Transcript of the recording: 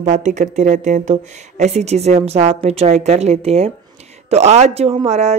बातें करते रहते हैं, तो ऐसी चीज़ें हम साथ में ट्राई कर लेते हैं। तो आज जो हमारा